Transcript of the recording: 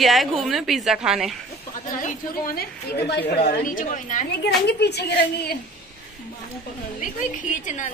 आए घूमने पिज्जा खाने। पीछे कौन है? नीचे कोई ना है। ये गिरेंगे, पीछे गिरेंगे ये। कोई खींच ना।